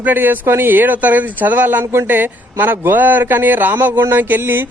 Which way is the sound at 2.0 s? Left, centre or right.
Right.